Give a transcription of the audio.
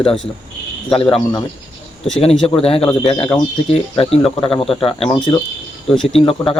দেওয়া হয়েছিল গালিবের আম্মুর নামে। তো সেখানে হিসাব করে দেখা গেল যে ব্যাংক অ্যাকাউন্ট থেকে প্রায় 3 লক্ষ টাকার মতো একটা অ্যামাউন্ট ছিল। তো সেই 3 লক্ষ টাকা।